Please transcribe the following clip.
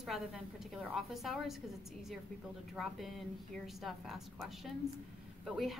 Rather than particular office hours, because it's easier for people to drop in, hear stuff, ask questions. But we